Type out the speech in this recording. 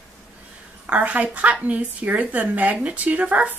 Our hypotenuse here, the magnitude of our